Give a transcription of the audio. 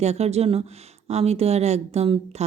দেখার জন্য আমি তো আর একদম।